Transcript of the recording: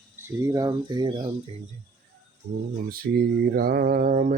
Sriram Jaya Ram Jaya Jaya. Om Srirama.